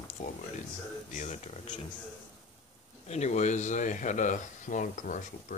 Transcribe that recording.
Forward in the other direction. Anyways, I had a long commercial break.